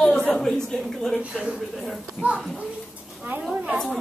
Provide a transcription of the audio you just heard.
Somebody's getting close over there. I don't have.